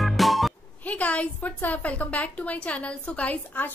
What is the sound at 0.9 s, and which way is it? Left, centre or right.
A woman's voice, left.